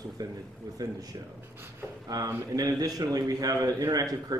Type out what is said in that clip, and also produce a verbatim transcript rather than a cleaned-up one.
within the, within the show. Um, and then additionally, we have an interactive curriculum.